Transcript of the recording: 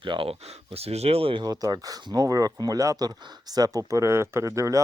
Освіжили його так, новий акумулятор, все попередивляли.